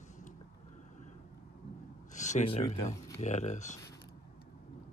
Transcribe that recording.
Seeing everything. Though. Yeah, it is.